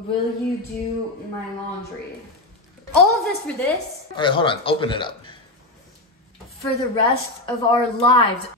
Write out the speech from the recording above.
Will you do my laundry? All of this for this? All right, hold on. Open it up. For the rest of our lives.